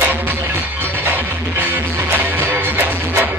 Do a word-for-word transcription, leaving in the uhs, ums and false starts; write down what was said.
(no speech)